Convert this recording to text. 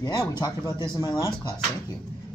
Yeah, we talked about this in my last class. Thank you.